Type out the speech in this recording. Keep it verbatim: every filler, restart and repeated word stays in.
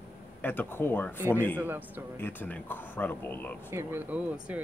At the core, for me, It is a love story. It's an incredible love story. It really, oh, seriously.